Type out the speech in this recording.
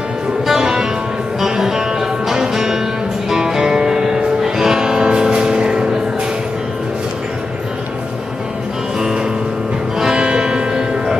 (no speech)